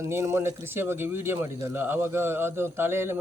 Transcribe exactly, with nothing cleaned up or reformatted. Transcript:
ನೀನು ಮೊನ್ನೆ ಕೃಷಿಯ ಬಗ್ಗೆ ವಿಡಿಯೋ ಮಾಡಿದಲ್ಲ, ಆವಾಗ ಅದು ತಲೆಯಲ್ಲಿ.